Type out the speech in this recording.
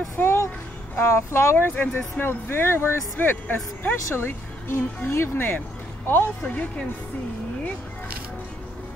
Flowers, and they smell very, very sweet, especially in evening. Also, you can see.